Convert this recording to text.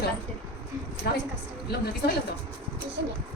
ఇలా ఉందా? తీస్తావా? ఇలా ఉందా?